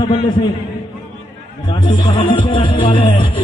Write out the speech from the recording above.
बल्ले से डांटू कहाँ पीछे रहने वाले हैं।